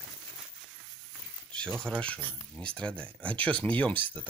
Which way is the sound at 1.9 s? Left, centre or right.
Centre.